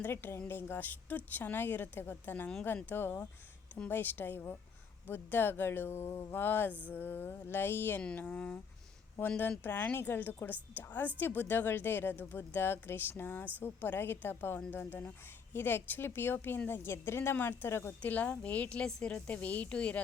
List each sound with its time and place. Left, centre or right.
0.0 s speech: left
8.0 s a woman's voice: centre
9.6 s speech: left
18.0 s a woman's voice: left
19.3 s speech: left